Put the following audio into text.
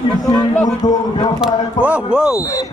कृषि उद्योग व्यवसाय। Wow, wow.